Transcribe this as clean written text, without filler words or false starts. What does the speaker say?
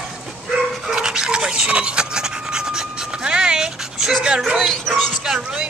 But she's got a really.